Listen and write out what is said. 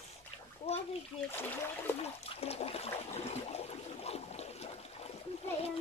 What is this? What is this?